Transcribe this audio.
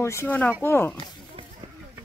시원하고.